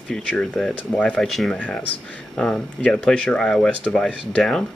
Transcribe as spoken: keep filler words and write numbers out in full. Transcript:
Feature that WiFiChima has. Um, you gotta place your iOS device down.